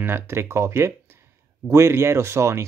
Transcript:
3 copie, Guerriero Sonico.